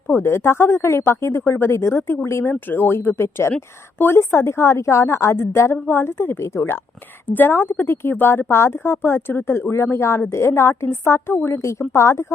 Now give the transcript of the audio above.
தற்போது தகவல்களை பகிர்ந்து கொள்வதை நிறுத்தியுள்ளேன் என்று ஓய்வு பெற்ற போலீஸ் அதிகாரியான அஜித் தர்மபால தெரிவித்துள்ளார். ஜனாதிபதிக்கு இவ்வாறு பாதுகாப்பு அச்சுறுத்தல் உள்ளமையானது நாட்டின் சட்ட ஒழுங்கையும்